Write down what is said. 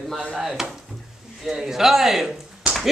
My life. Yeah. Hi.